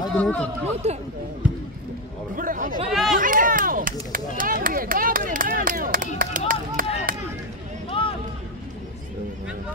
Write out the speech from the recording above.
Ajde unutra. Bravo! Dobro je, dobro je, Brane!